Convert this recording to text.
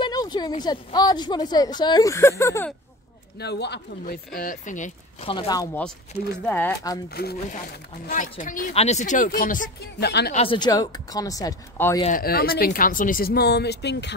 Went up to him and said, "Oh, I just want to take this home." No, what happened with Thingy, Connor Baum was, he was there and we were with Adam and we said to him, and as a joke, Connor said, "Oh yeah, it's been cancelled." And he says, "Mum, it's been